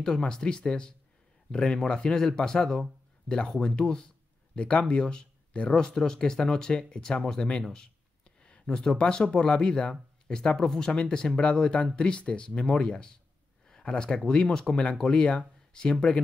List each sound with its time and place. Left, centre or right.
0.0 s speech: centre
7.6 s a sound: centre
8.9 s speech: left